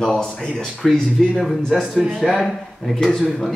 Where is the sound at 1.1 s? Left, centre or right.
Centre.